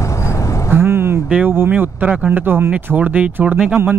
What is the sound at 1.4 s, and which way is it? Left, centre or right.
Speech, right.